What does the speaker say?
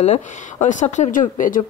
है। और सबसे जो जो